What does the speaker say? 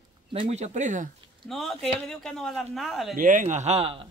No hay mucha prisa. No, que yo le digo que no va a dar nada. Le Bien, ajá.